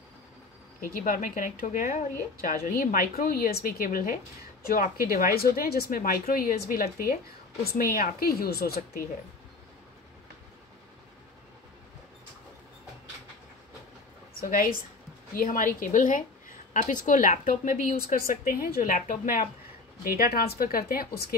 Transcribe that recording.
एक ही बार में कनेक्ट हो गया है और ये चार्ज हो रही है। Micro USB cable है, जो आपके डिवाइस होते हैं जिसमें माइक्रो USB लगती है उसमें ये आपके यूज़ हो सकती है। सो गाइज़, ये हमारी केबल है। आप इसको लैपटॉप में भी यूज़ कर सकते हैं। जो लैपटॉप में आप डेटा ट्रांसफ़र करते हैं उसके।